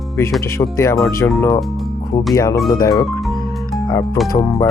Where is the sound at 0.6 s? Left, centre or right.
Centre.